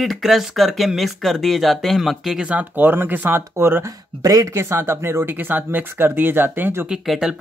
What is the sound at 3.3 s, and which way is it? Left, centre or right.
Speech, right.